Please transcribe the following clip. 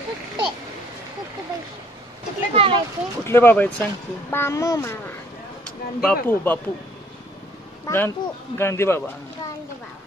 कुठले बाबा आहेत सांग तू? बामू मामा. बापू, बापू. बापू. गांधी बाबा. गांधी बाबा.